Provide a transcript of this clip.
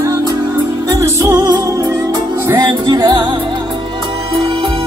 În sus sentirà.